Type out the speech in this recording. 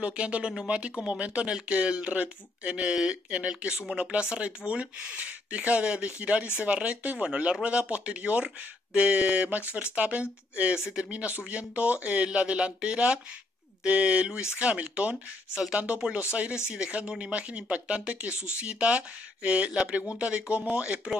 Bloqueando los neumáticos, momento en el que su monoplaza Red Bull deja de girar y se va recto. Y bueno, la rueda posterior de Max Verstappen se termina subiendo en la delantera de Lewis Hamilton, saltando por los aires y dejando una imagen impactante que suscita la pregunta de cómo es